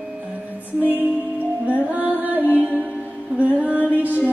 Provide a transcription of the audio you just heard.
על עצמי ועל העיר ועל אישה.